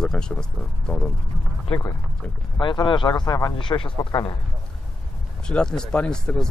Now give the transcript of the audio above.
Zakończymy tą rundę. Dziękuję. Dziękuję. Panie trenerze, jak ocenia Pan dzisiejsze spotkanie? Przydatny sparing z tego.